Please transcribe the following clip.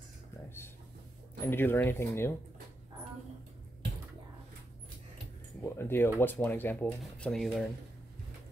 Nice. And did you learn anything new? Yeah. What's one example of something you learned?